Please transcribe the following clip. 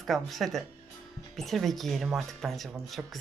Kalmış hadi. Bitir ve giyelim artık bence bunu. Çok güzel.